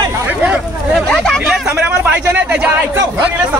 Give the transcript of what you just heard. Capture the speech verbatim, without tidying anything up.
निलेश सांबरे आम्हाला पाहिजे नाही. त्याच्या आईचा. निलेश.